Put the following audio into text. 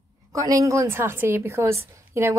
Got an England hat here because, you know,